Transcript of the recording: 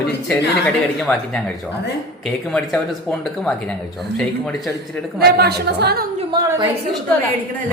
ഒരു ചെറിയൊരു കടി കടിക്കും, ബാക്കി ഞാൻ കഴിച്ചോണം. കേക്ക് മേടിച്ച ഒരു സ്പൂൺ എടുക്കും, ബാക്കി ഞാൻ കഴിച്ചോണം. ഷേക്ക് മേടിച്ച ഒരു ഇച്ചിരി എടുക്കും, ബാക്കി ഞാൻ കഴിച്ചോണം. ഭക്ഷണ സാധനം ഒന്നും ചുമ്മാ കളയുന്നത് എനിക്ക് ഇഷ്ടമല്ല. മേടിക്കണ.